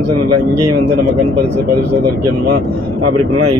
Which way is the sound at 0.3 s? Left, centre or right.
Right.